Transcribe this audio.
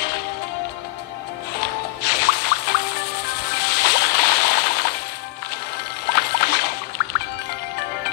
(no speech)